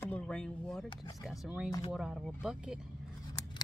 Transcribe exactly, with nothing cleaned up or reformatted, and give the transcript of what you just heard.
A little rainwater. Just got some rainwater out of a bucket.